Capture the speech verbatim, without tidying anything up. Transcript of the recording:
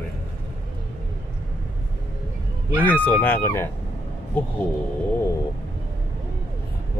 นี่สวยมากเลยเนี่ย โอ้โห